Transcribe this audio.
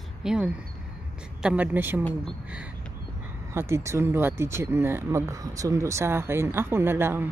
Yun. Tamad na siya mag hatid sundo, hatid na magsundo sa akin. Ako na lang.